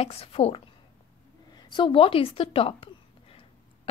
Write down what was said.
X4. So what is the top?